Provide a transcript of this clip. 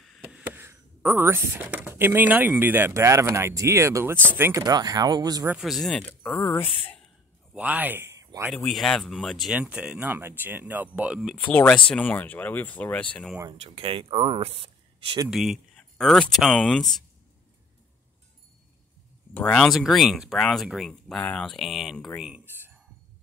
Earth, it may not even be that bad of an idea, but let's think about how it was represented. Earth, why? Why do we have magenta? Not magenta, no, but fluorescent orange. Why do we have fluorescent orange, okay? Earth should be earth tones, browns and greens, browns and greens, browns and greens.